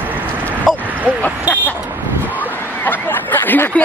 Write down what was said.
Oh! Oh.